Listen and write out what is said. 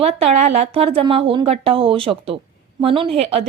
किंवा तळाला थर जमा होऊन गठ्ठा होऊ शकतो. म्हणून हे अधिक.